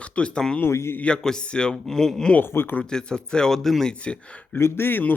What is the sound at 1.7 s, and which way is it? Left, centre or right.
Speech, centre.